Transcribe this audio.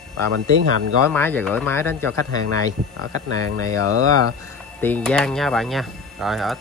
Và mình tiến hành gói máy và gửi máy đến cho khách hàng này. Ở khách hàng này ở Tiền Giang nha bạn nha. Rồi ở.